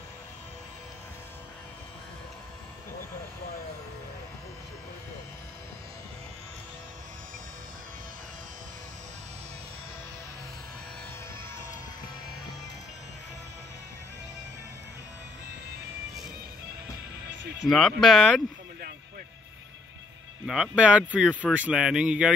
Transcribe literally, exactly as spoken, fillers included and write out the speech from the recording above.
Not bad. Coming down quick. Not bad for your first landing. You gotta